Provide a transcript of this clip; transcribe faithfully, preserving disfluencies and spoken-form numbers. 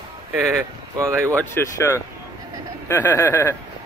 While they watch the show.